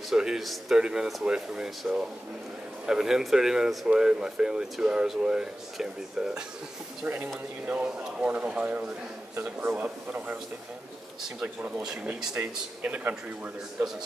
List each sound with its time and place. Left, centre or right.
0.1 s a man's voice: centre
7.6 s a man's voice: centre
11.4 s speech: centre
11.8 s speech: centre
12.4 s a man's voice: right